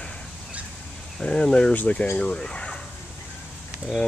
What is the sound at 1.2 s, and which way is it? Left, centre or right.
Speech, centre.